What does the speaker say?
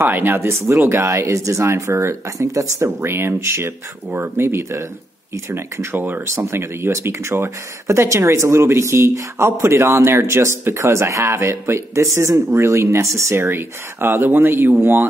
Now this little guy is designed for, I think that's the RAM chip or maybe the Ethernet controller or something, or the USB controller, but that generates a little bit of heat. I'll put it on there just because I have it, but this isn't really necessary. The one that you want